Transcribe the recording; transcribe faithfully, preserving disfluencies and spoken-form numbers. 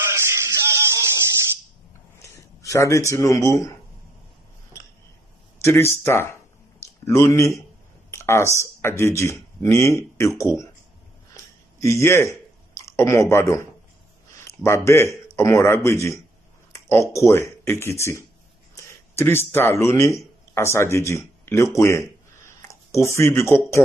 Ṣadé Tinubu, three star ló ní as àjèjì ní Èkó. Ìyá ẹ̀ ọmọ Ìbàdàn, bàbá ẹ̀ ọmọ Ìrágbìjí, ọkọ ẹ̀ Èkìtì. Three star ló ní as àjèjì lẹ́kọ̀ọ́ yẹn, kò fi ibì kankan.